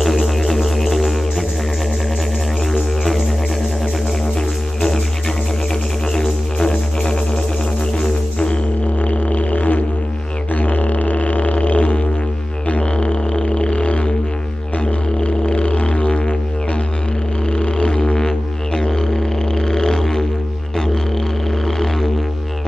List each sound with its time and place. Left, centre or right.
0.0 s music: centre
4.7 s music: centre
6.1 s music: left
9.0 s music: left
10.5 s didgeridoo: left
12.9 s music: left
15.1 s music: left
17.5 s music: left